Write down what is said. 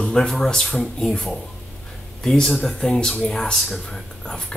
Deliver us from evil. These are the things we ask of God.